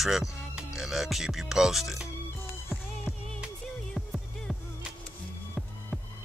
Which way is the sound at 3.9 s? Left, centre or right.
Centre.